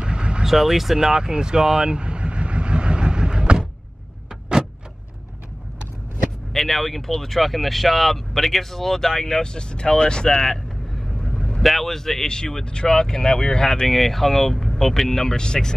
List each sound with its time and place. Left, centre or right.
0.0 s vehicle: right
0.5 s speech: centre
0.9 s speech: right
1.8 s vehicle: right
6.5 s speech: centre; by 10.6 s left
11.1 s vehicle: left
11.6 s speech: centre
11.9 s speech: centre
13.8 s speech: centre; by 15.7 s left